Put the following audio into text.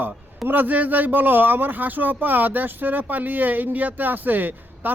তোমরা যে যাই বলো, আমার হাসু আপা দেশ ছেড়ে পালিয়ে ইন্ডিয়াতে আছে।